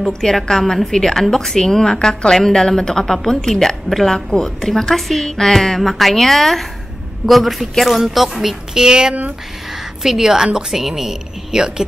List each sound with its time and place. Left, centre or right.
0.0 s a woman's voice: centre